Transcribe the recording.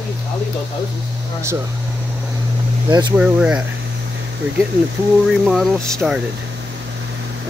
I'll leave those hoses. So that's where we're at. We're getting the pool remodel started.